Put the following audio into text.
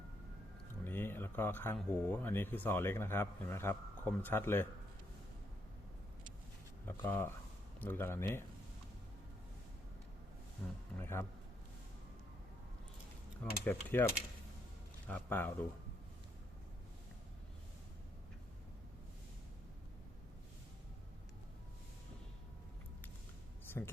ตรงนี้แล้วก็ข้างหูอันนี้คือสอเล็กนะครับเห็นไหมครับคมชัดเลย แล้วก็ดูจากอันนี้ นะครับ ลองเปรียบเทียบ ตาเปล่าดู